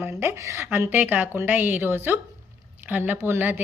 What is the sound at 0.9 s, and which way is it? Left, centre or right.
A woman's voice, right.